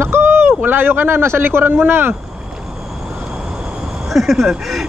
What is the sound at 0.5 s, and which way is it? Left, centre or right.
Speech, right.